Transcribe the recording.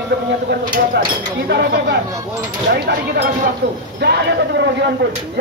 Untuk menyatukan kekuatan, kita robohkan. Dari tadi kita kasih waktu, tidak ada satu perwakilan pun.